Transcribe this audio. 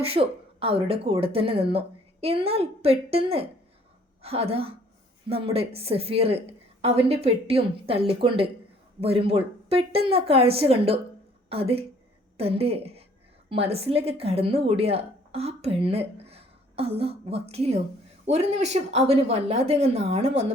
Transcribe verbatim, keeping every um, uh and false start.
ആയിഷു അവരുടെ കൂടെ തന്നെ നിന്നു. എന്നാൽ പെട്ടെന്ന് അതാ നമ്മുടെ സഫീർ അവന്റെ പെട്ടിയും തള്ളിക്കൊണ്ട് വരുമ്പോൾ പെട്ടെന്ന് ആ കാഴ്ച കണ്ടു. അതെ, തന്റെ മനസ്സിലേക്ക് കടന്നുകൂടിയ ആ പെണ്ണ്. അല്ല, വക്കീലോ? ഒരു നിമിഷം അവന് വല്ലാതെ അങ്ങ് നാണം വന്നു.